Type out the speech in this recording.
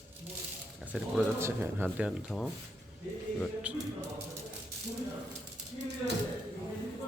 এক সাইডে পড়ে যাচ্ছে, হ্যাঁ, হাত দিয়ে থামাও। গুড।